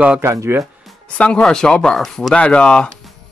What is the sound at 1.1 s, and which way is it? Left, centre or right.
Speech, left.